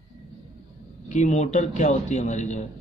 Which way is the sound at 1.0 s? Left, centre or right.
Left.